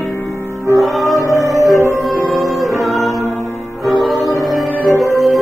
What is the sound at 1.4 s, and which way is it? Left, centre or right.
Music, right.